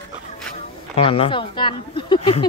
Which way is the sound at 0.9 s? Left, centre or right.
Left.